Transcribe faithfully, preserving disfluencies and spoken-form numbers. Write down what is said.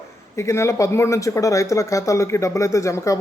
ఇక నెల పదమూడు నుంచి కూడా రైతుల ఖాతాల్లోకి డబ్బులు అయితే జమ.